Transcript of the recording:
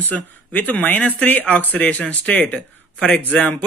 With -3 oxidation state. For example,